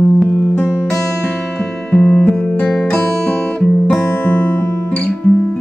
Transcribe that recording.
(no speech)